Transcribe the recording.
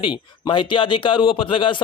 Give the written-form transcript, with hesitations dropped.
माहिती अधिकार व पत्रकार.